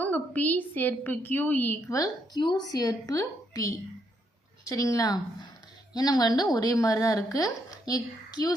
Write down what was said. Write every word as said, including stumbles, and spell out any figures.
உங்கள் பி சேர்ப்பு Q equal Q சேர்ப்பு பி, சரிங்களா? ஏன்னா நம்ம ரெண்டும் ஒரே மாதிரி தான் இருக்குது. கியூ.